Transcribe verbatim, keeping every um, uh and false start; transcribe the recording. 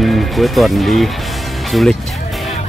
Cuối tuần đi du lịch.